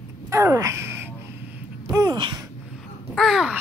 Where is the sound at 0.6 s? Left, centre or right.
Right.